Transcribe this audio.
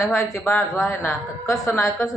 व्हायची बाजू आहे ना, तर कसं नाही कसं.